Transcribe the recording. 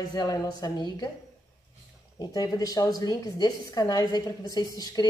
Ela é nossa amiga. Então eu vou deixar os links desses canais aí para que vocês se inscrevam.